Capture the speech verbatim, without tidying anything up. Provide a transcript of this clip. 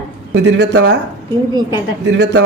నువ్వు తినిపిస్తావా? తినిపిస్తాను. తినిపిస్తావా?